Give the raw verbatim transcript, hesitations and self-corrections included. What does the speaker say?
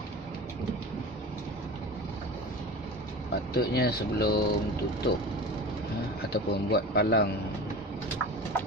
Patutnya sebelum tutup ha, ataupun buat palang.